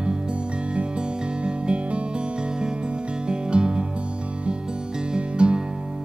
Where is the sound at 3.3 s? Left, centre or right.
Right.